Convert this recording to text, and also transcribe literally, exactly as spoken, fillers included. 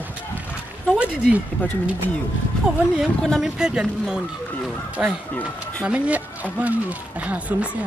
Na wadidi? Mepa kyɛw, menni di o. Ɔhɔ ne yɛnkɔ na mempɛ aduane bi ma wo ndi. Yo. Wai. Yo. Ma menyɛ ɔbaa no yɛ. Aha, so msi.